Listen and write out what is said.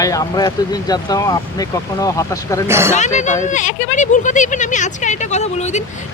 আমরা এতদিন জানতাম আপনি কখনো হতাশ করেন না। না না না না, একেবারেই ভুল কথা। ইভেন আমি আজকে একটা কথা বলবো, ওই দিন।